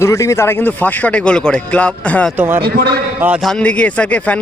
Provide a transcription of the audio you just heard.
দুটো টিমই তারা কিন্তু ফার্স্ট শটে গোল করে। ক্লাব তোমার ধানদিঘি এসআরকে ফ্যান।